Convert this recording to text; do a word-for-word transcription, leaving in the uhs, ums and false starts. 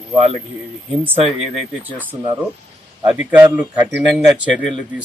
వాళ్ళకి హింస ఏదైతే చేస్తున్నారో అధికారులు కఠినంగా చర్యలు తీసుకు.